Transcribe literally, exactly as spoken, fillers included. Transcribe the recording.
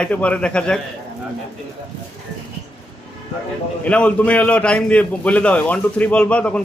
খাইতে পারে, দেখা যাক। এনামুল, তুমি হলো টাইম দিয়ে বলে দাও, one two three বলবা তখন।